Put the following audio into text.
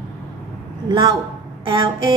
Laut, L-A-U-T.